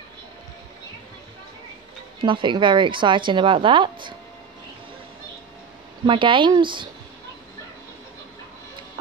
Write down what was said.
Nothing very exciting about that. My games.